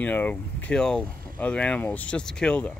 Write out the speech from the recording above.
kill other animals just to kill them.